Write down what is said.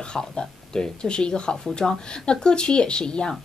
好的，就是一个好服装。那歌曲也是一样。